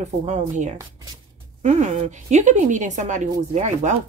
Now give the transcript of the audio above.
Beautiful home here. You could be meeting somebody who is very wealthy.